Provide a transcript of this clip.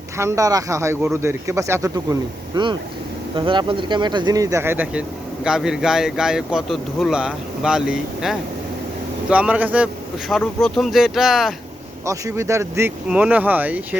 ঠান্ডা রাখা হয় গরুদেরকে, বাস এতটুকুনি। তাছাড়া আপনাদেরকে আমি একটা জিনিস দেখাই, দেখেন গাভীর গায়ে গায়ে কত ধুলা বালি। হ্যাঁ, তো আমার কাছে সর্বপ্রথম যে এটা অসুবিধার দিক মনে হয়।